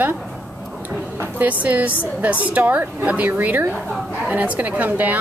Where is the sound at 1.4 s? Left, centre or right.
Right.